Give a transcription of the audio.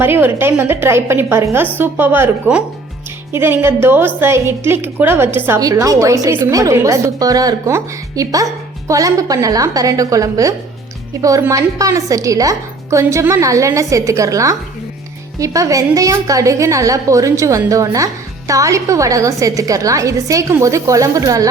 மாதிரி ஒரு டைம் வந்து ட்ரை பண்ணி பாருங்கள், சூப்பராக இருக்கும். இதை நீங்கள் தோசை, இட்லிக்கு கூட வச்சு சாப்பிட்லாம். ஒயிட் ரைஸ்க்குமே ரொம்ப சூப்பராக இருக்கும். இப்போ குழம்பு பண்ணலாம், பிரண்டை குழம்பு. இப்போ ஒரு மண்பானை சட்டியில் கொஞ்சமாக நல்லெண்ணெய் சேர்த்துக்கிறலாம். இப்போ வெந்தயம் கடுகு நல்லா பொரிஞ்சு வந்தோடனே தாளிப்பு வடகம் சேர்த்துக்கிறலாம். இது சேர்க்கும்போது குழம்பு நல்லா